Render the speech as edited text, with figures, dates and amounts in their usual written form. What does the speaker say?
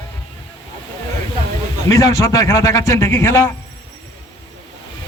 মিজান সর্দার খেলা দেখাচ্ছেন, ঢেকি খেলা।